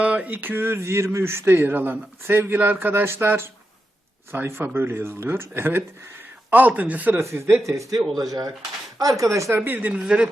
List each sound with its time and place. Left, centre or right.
0.0 s speech: centre
6.5 s speech: centre
7.2 s speech: right
7.7 s speech: right
9.6 s a man's voice: right